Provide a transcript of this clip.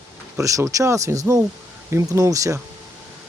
Прийшов час, він знов вімкнувся.